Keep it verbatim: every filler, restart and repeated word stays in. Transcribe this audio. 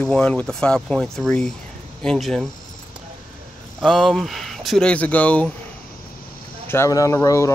One with the five point three engine. Um, two days ago, driving down the road.